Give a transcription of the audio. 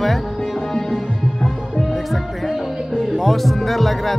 है, देख सकते हैं, बहुत सुंदर लग रहा है।